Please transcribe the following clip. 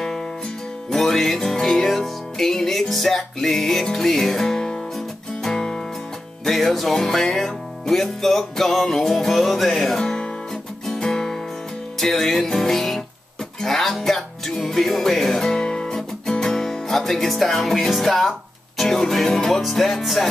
What it is ain't exactly clear. There's a man with a gun over there telling me I got to beware. I think it's time we stop. Children, what's that sound?